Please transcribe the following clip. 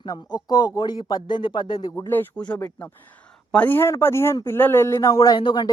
ఒక్కో కోడికి 18 18 గుడ్లు వేసి కూర్చోబెట్టినాం. 15 15 పిల్లలు వెళ్ళినా కూడా, ఎందుకంటే.